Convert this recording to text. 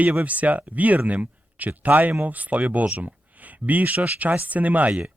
Виявився вірним, читаємо в Слові Божому. Більше щастя немає.